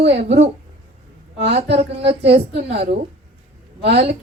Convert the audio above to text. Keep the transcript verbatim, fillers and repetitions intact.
ఎవరు పాత రకంగా చేస్తున్నారు వాళ్ళకి.